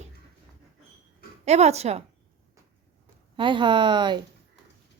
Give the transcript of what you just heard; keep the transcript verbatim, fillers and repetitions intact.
এ বাদশা, হায় হায়।